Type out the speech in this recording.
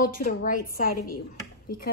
To the right side of you, because